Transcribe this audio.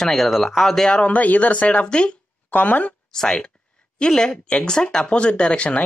ಆಗಿರೋದಿಲ್ಲ. They are on the either side of the common side. ಇಲ್ಲೇ exact opposite direction.